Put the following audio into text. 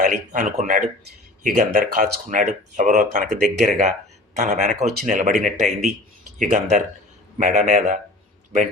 అనుకున్నాడు. యుగంధర్ కాచుకున్నాడు. ఎవరో తనకు దగ్గరగా తన వెనక వచ్చి నిలబడినట్టయింది. యుగంధర్ మెడ మీద.